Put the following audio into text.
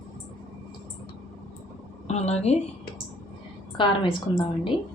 అలాగే కారం వేసుకుందామండి.